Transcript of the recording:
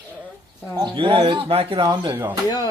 Guruch, makaron deb yo'q. Yo'q.